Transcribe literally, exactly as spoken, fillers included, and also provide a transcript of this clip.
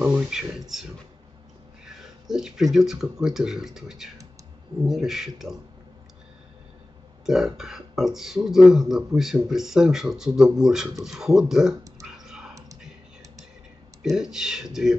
Получается. Значит, придется какой-то жертвовать. Не рассчитал. Так, отсюда, допустим, представим, что отсюда больше тут вход, да? пять, две.